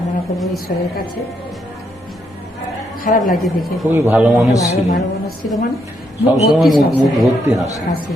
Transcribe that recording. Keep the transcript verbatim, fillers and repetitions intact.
কামনা করবো ঈশ্বরের কাছে। খারাপ লাগে দেখে। খুবই ভালো মানুষ ছিলেন। ভালো মানুষ ছিল, মানে সবসময় মুখ মুখ ভর্তি হাসি। হাসি।